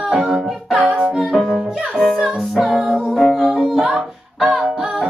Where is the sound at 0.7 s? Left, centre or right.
Right.